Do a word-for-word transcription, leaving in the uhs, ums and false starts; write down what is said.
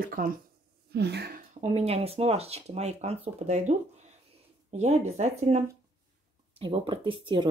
Только у меня несмывашечки мои к концу подойдут, я обязательно его протестирую.